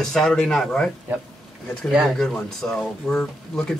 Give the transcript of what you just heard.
Saturday night, right? Yep. And it's going to be a good one. So we're looking